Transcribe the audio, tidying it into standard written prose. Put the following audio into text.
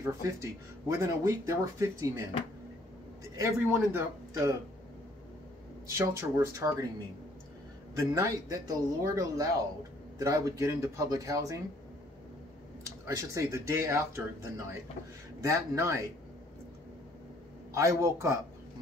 Or 50. Within a week, there were 50 men. Everyone in the shelter was targeting me. The night that the Lord allowed that I would get into public housing, I should say the day after the night, that night, I woke up.